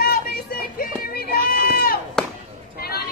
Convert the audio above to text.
Here we go!